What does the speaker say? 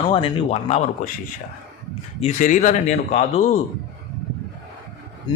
అని నువ్వు అన్నావనుకో శిష్య, ఈ శరీరాన్ని నేను కాదు.